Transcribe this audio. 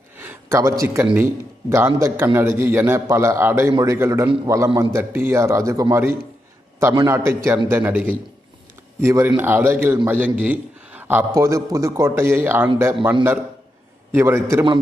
கவர்ச்சி கன்னி, காந்த கண்ணழகி என பல அடைமொழிகளுடன் வலம் வந்த TR ராஜகுமாரி தமிழ்நாட்டைச் சேர்ந்த நடிகை. இவரின் அழகில் மயங்கி அப்போது புதுக்கோட்டையை ஆண்ட மன்னர் இவரை திருமணம்.